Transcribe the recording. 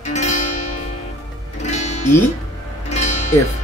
E, F.